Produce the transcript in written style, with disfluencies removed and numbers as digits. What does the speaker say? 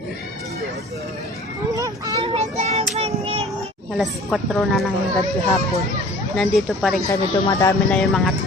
Alas 4 na ng gabi hapon. Nandito pa rin kami. Dumadami na yung mga